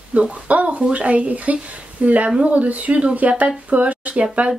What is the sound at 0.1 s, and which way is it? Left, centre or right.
Speech, right.